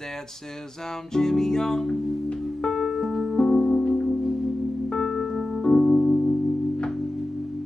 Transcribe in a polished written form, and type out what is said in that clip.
Dad says I'm Jimmy Young.